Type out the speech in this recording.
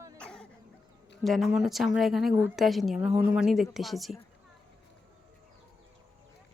যেন মনে হচ্ছে আমরা এখানে ঘুরতে আসিনি, আমরা হনুমানই দেখতে এসেছি।